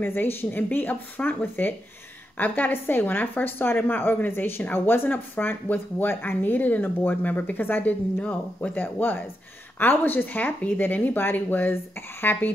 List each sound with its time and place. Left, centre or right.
0.0 s speech: left
8.2 s speech: left